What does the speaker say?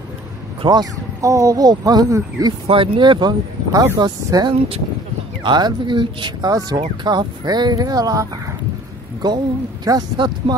Cross over if I never have a cent. I'll reach as Rockefeller. Go just at my.